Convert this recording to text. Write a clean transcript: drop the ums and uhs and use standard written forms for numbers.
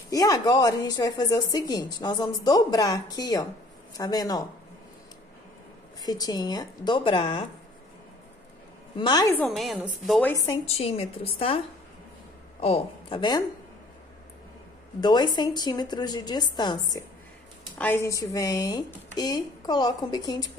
E agora, a gente vai fazer o seguinte, nós vamos dobrar aqui, ó, tá vendo, ó? Fitinha, dobrar mais ou menos 2 centímetros, tá? Ó, tá vendo? 2 centímetros de distância. Aí, a gente vem e coloca um biquinho de